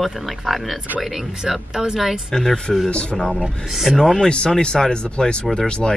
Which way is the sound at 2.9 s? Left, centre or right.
Left.